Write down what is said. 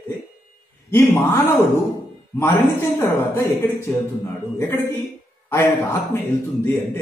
ఈ మానవుడు మరణించిన తర్వాత ఎక్కడికి చేరుతున్నాడు, ఎక్కడికి ఆయన ఆత్మ వెళ్తుంది అంటే?